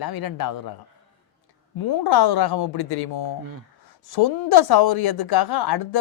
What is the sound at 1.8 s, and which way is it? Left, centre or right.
A woman's voice, left.